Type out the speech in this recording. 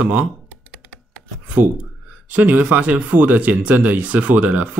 么？负。所以你会发现负的减正的也是负的了。